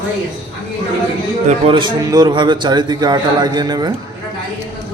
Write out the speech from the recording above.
এরপরে সুন্দরভাবে চারিদিকে আটা লাগিয়ে নেবে।